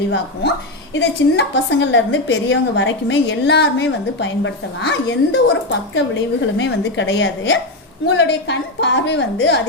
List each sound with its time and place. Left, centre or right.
0.9 s a woman's voice: left